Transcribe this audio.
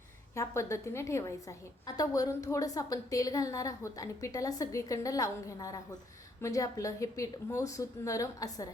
ह्या पद्धतीने ठेवायचं आहे. आता वरून थोडंसं आपण तेल घालणार आहोत आणि पिठाला सगळीकडनं लावून घेणार आहोत, म्हणजे आपलं हे पीठ मऊसूत नरम असं राहील.